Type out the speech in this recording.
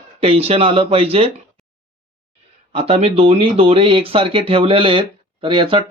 Tension आलं पाहिजे. आता मी दोन्ही दोरे एकसारखे ठेवलेले आहेत, तर याचा.